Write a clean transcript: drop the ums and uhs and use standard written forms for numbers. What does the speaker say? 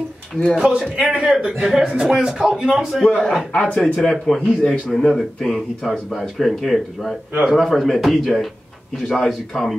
Yeah. Coach Aaron Harrison, the Harrison twins coach, you know what I'm saying? Well, I tell you to that point, he's excellent. Another thing he talks about is creating characters, right? Yeah. So when I first met DJ, he just always used to call me